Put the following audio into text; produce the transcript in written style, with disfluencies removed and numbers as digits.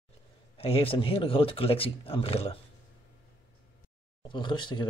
Hij heeft een hele grote collectie aan brillen. Op een rustige